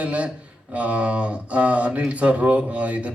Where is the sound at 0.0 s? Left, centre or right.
Right.